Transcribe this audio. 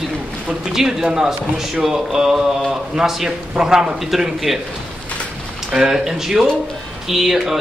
Подію для нас, тому що у нас є програма підтримки NGO, і